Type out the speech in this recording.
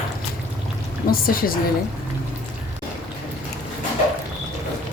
मस्त शिजलेलं आहे.